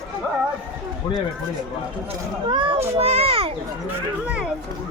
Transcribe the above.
পড়ে যাবে, পড়ে যাবে।